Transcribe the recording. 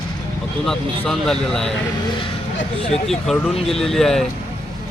अतोनात नुकसान झालेलं आहे. शेती खरडून गेलेली आहे.